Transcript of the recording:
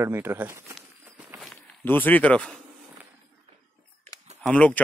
Metre है। दूसरी तरफ हम लोग।